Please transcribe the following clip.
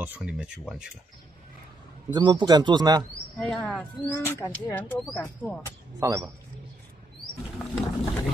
到村里面去玩去了。你怎么不敢坐呢？哎呀，今天感觉人多不敢坐。上来吧。